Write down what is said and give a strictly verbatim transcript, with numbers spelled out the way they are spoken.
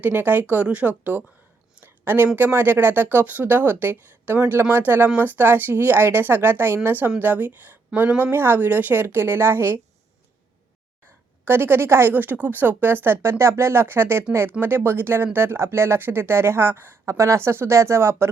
पद्धतीने काही करू शकतो. आणि नेमके माझ्याकडे आता कपसुद्धा होते, तर म्हटलं मग चला मस्त अशी ही आयडिया सगळ्या ताईंना समजावी म्हणून मग मी हा व्हिडिओ शेअर केलेला आहे. कधी कधी काही गोष्टी खूप सोप्या असतात, पण ते आपल्या लक्षात येत नाहीत. मग ते बघितल्यानंतर आपल्या लक्षात येते, अरे हां, आपण असा सुद्धा याचा वापर.